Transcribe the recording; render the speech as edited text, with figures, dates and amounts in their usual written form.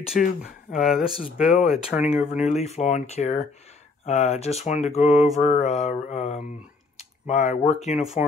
YouTube, this is Bill at Turning Over New Leaf Lawncare. Just wanted to go over my work uniform.